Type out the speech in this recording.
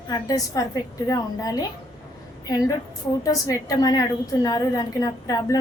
Address పర్ఫెక్ట్గా ఉండాలి. And photos పెట్టమని అడుగుతున్నారు, దానికి నాకు ప్రాబ్లం.